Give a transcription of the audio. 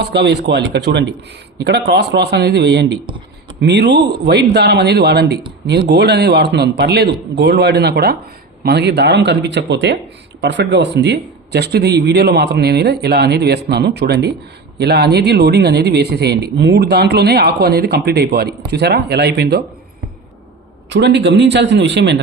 గా వేసుకోవాలి. ఇక్కడ చూడండి, ఇక్కడ క్రాస్ క్రాస్ అనేది వేయండి. మీరు వైట్ దారం అనేది వాడండి, నేను గోల్డ్ అనేది వాడుతున్నాను. పర్లేదు, గోల్డ్ వాడినా కూడా మనకి దారం కనిపించకపోతే పర్ఫెక్ట్గా వస్తుంది. జస్ట్ ఇది ఈ వీడియోలో మాత్రం నేను ఇలా అనేది వేస్తున్నాను. చూడండి, ఇలా అనేది లోడింగ్ అనేది వేసేసేయండి. 3 దాంట్లోనే ఆకు అనేది కంప్లీట్ అయిపోవాలి. చూసారా ఎలా అయిపోయిందో చూడండి. గమనించాల్సిన విషయం ఏంటంటే